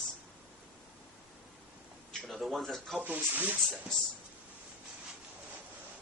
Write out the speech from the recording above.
Another one that couples need sex.